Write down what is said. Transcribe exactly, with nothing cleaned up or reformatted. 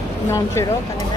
Non ce l'ho.